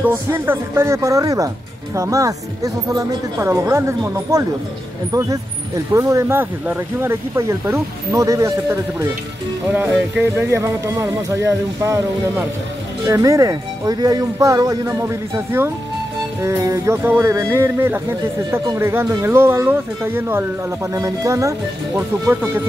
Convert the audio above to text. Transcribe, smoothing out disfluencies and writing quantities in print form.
200 hectáreas para arriba, jamás. Eso solamente es para los grandes monopolios. Entonces, el pueblo de Majes, la región Arequipa y el Perú no debe aceptar ese proyecto. Ahora, ¿qué medidas van a tomar más allá de un paro o una marcha? Mire, hoy día hay un paro, hay una movilización. Yo acabo de venirme, la gente se está congregando en el óvalo, se está yendo a la Panamericana. Por supuesto que es